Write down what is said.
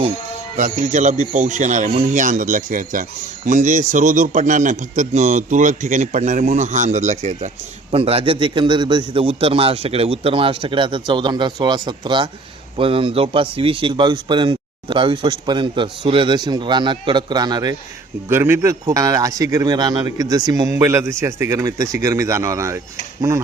रात्रीच्याला बी पाऊस येणार आहे, म्हणून ही अंदाज लक्षात घ्यायचा. म्हणजे सर्वदूर पडणार नाही, फक्त तुरळक ठिकाणी पडणार आहे, म्हणून हा अंदाज लक्षात घ्यायचा. पण राज्यात एकंदरीत बघितलं तर उत्तर महाराष्ट्राकडे आता 14, 15, 16, 17, पण जवळपास 20, 1 22पर्यंत, 22 ऑगस्टपर्यंत सूर्यदर्शन राहणार, कडक राहणार आहे. गरमी बी खूप राहणार आहे. अशी गरमी राहणार आहे की जशी मुंबईला जशी असते गरमी, तशी गरमी जाणवणार आहे. म्हणून.